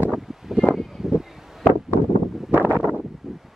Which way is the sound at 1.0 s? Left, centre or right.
Centre.